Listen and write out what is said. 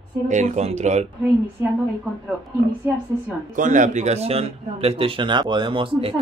el control. Reiniciando el control. Iniciar sesión. Con la aplicación PlayStation App podemos